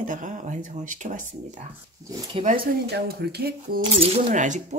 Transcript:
에다가 완성을 시켜봤습니다. 이제 개발선인장은 그렇게 했고, 요거는 아직.